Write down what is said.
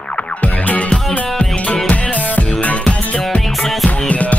Work it harder, make it better, do it faster, makes us stronger.